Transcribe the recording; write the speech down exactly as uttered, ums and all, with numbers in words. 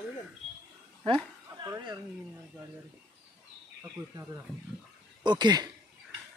ഏ ഓക്കെ.